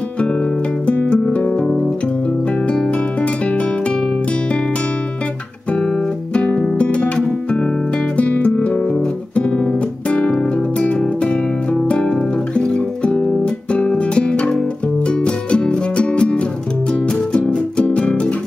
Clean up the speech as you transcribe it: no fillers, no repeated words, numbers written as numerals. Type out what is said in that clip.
(no speech)